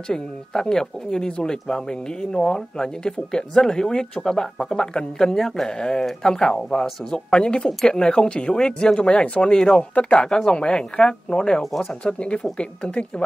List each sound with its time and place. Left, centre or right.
0.1 s speech: centre
11.6 s speech: centre
12.0 s speech: left